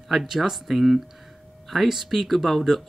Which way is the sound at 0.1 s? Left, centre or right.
Centre.